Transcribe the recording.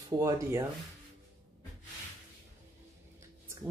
Vor dir. Jetzt